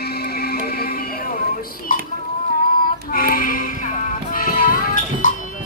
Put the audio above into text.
为著是码头。